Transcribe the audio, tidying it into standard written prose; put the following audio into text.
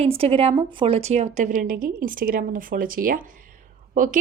Instagram follow ചെയ്യാത്തവരുണ്ടെങ്കിൽ Instagram ഒന്ന് follow ചെയ്യുക. ഓക്കെ.